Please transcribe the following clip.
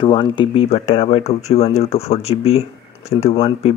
1 TB ବା terabyte ହେଉଛି 1024 GB। ସେମିତି 1 PB।